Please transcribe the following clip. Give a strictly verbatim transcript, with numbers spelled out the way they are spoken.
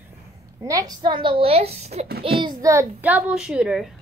Next on the list is the double shooter.